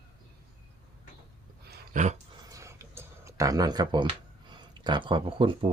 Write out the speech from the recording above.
เอา ตามนั้นครับผม กราบขอบพระคุณปู่